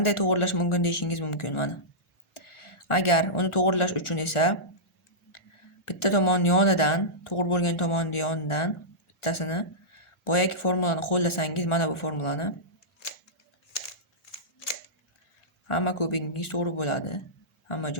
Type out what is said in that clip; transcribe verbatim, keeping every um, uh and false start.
Qanday to'g'irlash mumkin deyishingiz mumkin mana. Agar uni to'g'irlash uchun esa bitta tomon yonidan, to'g'ri bo'lgan tomonni yonidan bittasini boyagi formulani qo'llasangiz, mana bu formulani, hamma kubigingiz to'g'ri bo'ladi. Hamma.